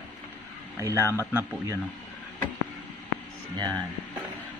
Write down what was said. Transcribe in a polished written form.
May lamat na po yun, oh. Yan.